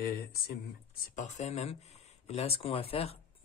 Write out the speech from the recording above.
C'est parfait même. Et là, ce qu'on va faire,